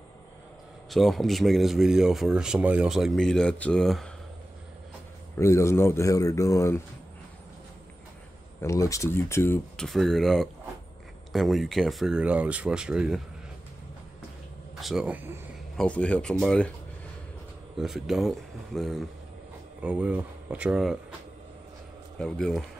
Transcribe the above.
So I'm just making this video for somebody else like me that really doesn't know what the hell they're doing and looks to YouTube to figure it out. And when you can't figure it out, it's frustrating. So hopefully it helps somebody. And if it don't, then oh well, I tried. Have a good one.